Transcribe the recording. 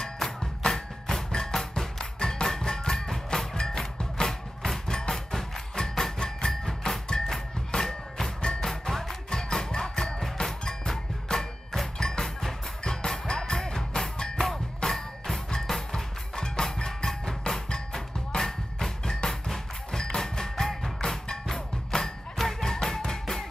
(no speech)